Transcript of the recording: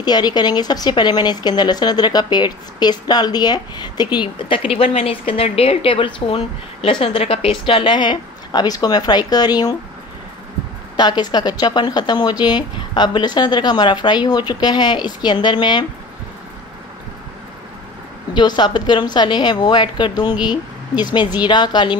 तैयारी करेंगे। सबसे पहले मैंने इसके अंदर लहसुन अदरक का पेस्ट डाल दिया है। तकरीबन मैंने इसके अंदर 1.5 टेबल स्पून लहसुन अदरक का पेस्ट डाला है। अब इसको मैं फ्राई कर रही हूँ ताकि इसका कच्चापन ख़त्म हो जाए। अब लहसुन अदरक हमारा फ्राई हो चुका है। इसके अंदर मैं जो साबुत गरम मसाले हैं वो ऐड कर दूँगी, जिसमें ज़ीरा, काली।